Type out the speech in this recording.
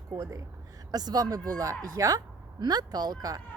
Шкоди. А з вами була я, Наталка.